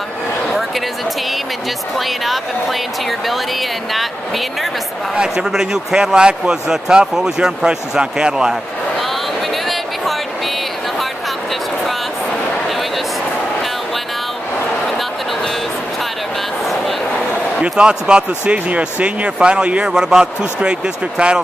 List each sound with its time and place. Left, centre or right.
0.5 s a sound: centre
2.0 s speech: centre
5.1 s speech: centre
17.6 s speech: centre